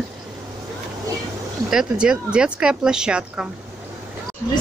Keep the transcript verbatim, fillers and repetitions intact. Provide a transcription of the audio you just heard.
Вот это детская площадка.